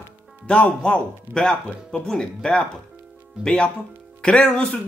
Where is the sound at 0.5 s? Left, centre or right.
Left.